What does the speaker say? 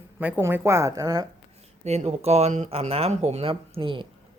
ไม้กงไม้กวาดนะครับ เรียนอุปกรณ์อาบน้ำผมนะครับ นี่